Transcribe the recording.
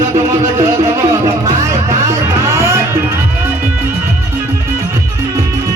જગમગ જગમગ થાય થાય થાય.